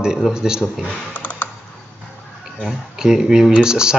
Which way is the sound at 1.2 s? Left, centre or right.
Left.